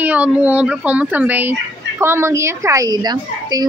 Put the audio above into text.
No ombro, como também com a manguinha caída. Tem